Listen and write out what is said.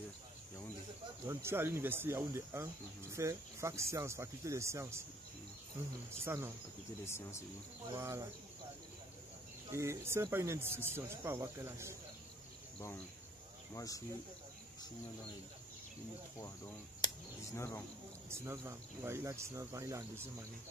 Yaoundé. Donc tu es à l'université Yaoundé 1, tu fais fac sciences, faculté des sciences. C'est ça, non? Faculté des sciences, oui. Voilà. Et ce n'est pas une indiscrétion, tu peux avoir quel âge? Bon, moi je suis né dans les 2003, donc 19 ans. 19 ans. Ouais, il a 19 ans, il est en deuxième année.